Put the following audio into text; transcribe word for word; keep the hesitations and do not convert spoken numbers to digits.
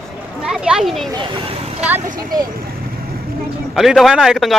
मैं तो ही नहीं, मैं चार बजे। अगली दफा ना एक तंगा।